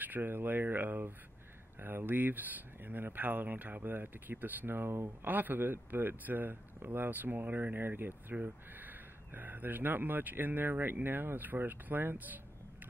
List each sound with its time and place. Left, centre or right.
0.0 s speech: right
5.2 s speech: right